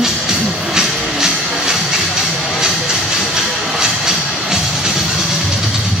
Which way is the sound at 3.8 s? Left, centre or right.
Centre.